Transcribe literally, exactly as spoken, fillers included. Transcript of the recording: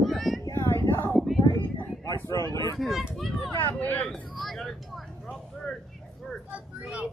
Yeah, I know, right? Nice throw, Liam. Good job, Liam. Hey, you got it. Drop third. Third. Three.